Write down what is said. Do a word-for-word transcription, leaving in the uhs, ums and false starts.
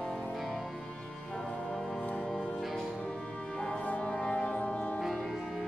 (no speech)